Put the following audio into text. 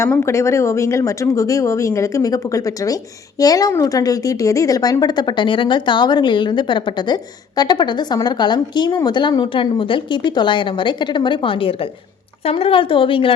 கிராமம் குடைவரை ஓவியங்கள் மற்றும் குகை ஓவியங்களுக்கு மிக புகழ் பெற்றவை. 7ஆம் நூற்றாண்டில் தீட்டியது. இதில் பயன்படுத்தப்பட்ட நிறங்கள் தாவரங்களிலிருந்து பெறப்பட்டது. கட்டப்பட்டது சமணர் காலம். கிமு 1ஆம் நூற்றாண்டு முதல் கிபி 900 வரை. கட்டிடமுறை பாண்டியர்கள். சமணர் காலத்து ஓவியங்கள்.